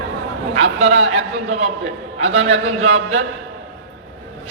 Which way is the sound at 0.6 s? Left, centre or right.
Right.